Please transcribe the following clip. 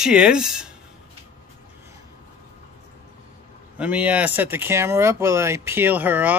She is. Let me set the camera up while I peel her